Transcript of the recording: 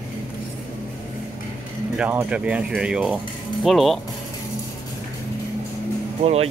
然后这边是有菠萝，菠萝。